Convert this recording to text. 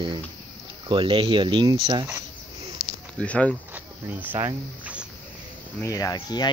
Colegio Linzas. Lizán. Lizán. Mira, aquí hay.